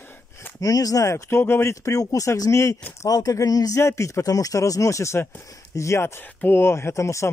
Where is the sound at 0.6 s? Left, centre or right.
Left.